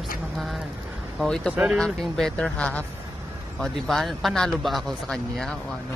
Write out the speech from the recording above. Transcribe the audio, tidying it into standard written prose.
Mahal. Oh, ito po ang aking better half. Oh, di ba? Panalo ba ako sa kanya o ano?